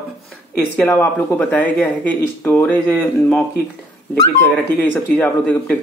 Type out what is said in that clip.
इसके अलावा आप लोग को बताया गया है कि स्टोरेज मौखिक लिखित वगैरह, ठीक है, ये सब चीज़ें आप लोग।